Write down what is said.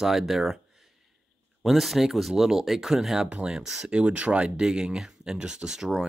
Side there. When the snake was little, it couldn't have plants. It would try digging and just destroying.